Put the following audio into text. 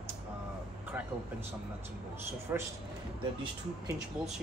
crack open some nuts and bolts. So first, there are these two pinch bolts.